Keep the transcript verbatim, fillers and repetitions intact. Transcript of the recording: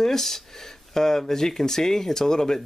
This, um, as you can see, it's a little bit